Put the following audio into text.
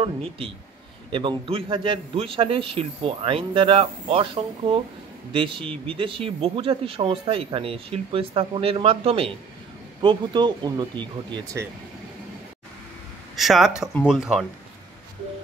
নীতি এবং 2002 সালে শিল্প আইন দ্বারা অসংখ্য দেশি বিদেশি বহুজাতিক সংস্থা এখানে শিল্প স্থাপনের মাধ্যমে প্রভূত উন্নতি ঘটিয়েছে। 7. মূলধন।